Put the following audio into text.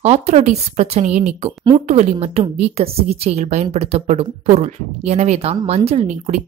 Arthritis பிரச்சனையை நீக்கும். மூட்டு வலி மற்றும் வீக்க சிகிச்சையில் பயன்படுத்தப்படும் பொருள். எனவேதான் மஞ்சள் நீர்.